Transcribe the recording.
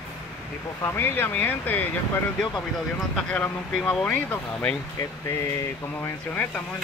Tipo familia, mi gente, yo espero en Dios, papito Dios nos está regalando un clima bonito. Amén. Como mencioné, estamos en